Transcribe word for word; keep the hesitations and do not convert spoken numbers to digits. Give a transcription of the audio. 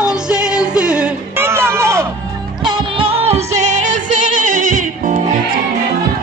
Jésus. Oh mon Jésus.